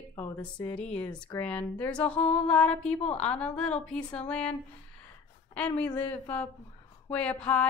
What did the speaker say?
Oh, the city is grand. There's a whole lot of people on a little piece of land. And we live up way up high.